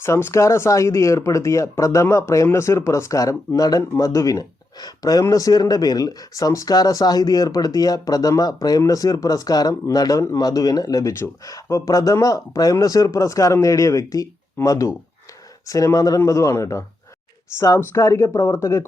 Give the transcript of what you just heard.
സംസ്കാര സാഹിതി ഏർപ്പെടുത്തിയ പ്രഥമ പ്രേംനസീർ പുരസ്കാരം നടൻ മധുവിന്. പ്രേംനസീറിന്റെ പേരിൽ സംസ്കാര സാഹിതി ഏർപ്പെടുത്തിയ പ്രഥമ പ്രേംനസീർ പുരസ്കാരം നടൻ മധുവിന് ലഭിച്ചു. അപ്പോൾ പ്രഥമ പ്രേംനസീർ പുരസ്കാരം നേടിയ വ്യക്തി മധു, സിനിമാ നടൻ മധുവാണ് കേട്ടോ. സാംസ്കാരിക പ്രവർത്തക.